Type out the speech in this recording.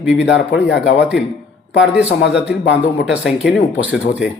बीबी दारफळ या गावातील पारधी समाजातील बांधव मोठ्या संख्येने उपस्थित होते.